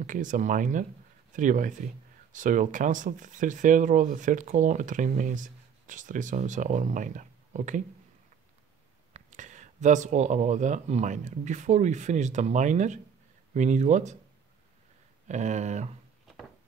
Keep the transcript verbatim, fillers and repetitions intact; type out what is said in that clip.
Okay, it's a minor three by three. So we'll cancel the third row, the third column, it remains just three, so it's our minor. Okay, that's all about the minor. Before we finish the minor, we need what? Uh,